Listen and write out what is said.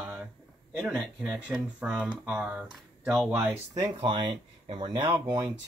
internet connection from our Dell Wyse thin client, and we're now going